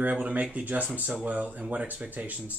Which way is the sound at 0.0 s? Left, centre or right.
Right.